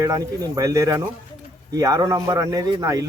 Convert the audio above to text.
చేయడానికి నేను బయలుదేరాను. ఈ 6వ నంబర్ అనేది నా ఇల్లు.